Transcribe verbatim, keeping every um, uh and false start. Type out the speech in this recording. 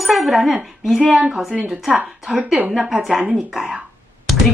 찹쌀브라는 미세한 거슬림조차 절대 용납하지 않으니까요. 그리고